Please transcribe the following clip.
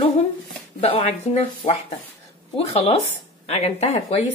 كلهم بقوا عجينه واحدة وخلاص عجنتها كويس.